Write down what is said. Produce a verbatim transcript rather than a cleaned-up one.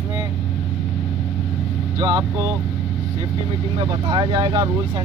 में जो आपको सेफ्टी मीटिंग में बताया जाएगा रूल्स एंड।